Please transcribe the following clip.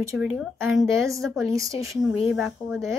Future video. And there's the police station way back over there.